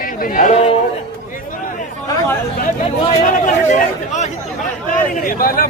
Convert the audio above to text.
Hello.